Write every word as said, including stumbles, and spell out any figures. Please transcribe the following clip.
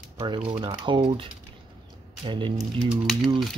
or it will not hold. And then you use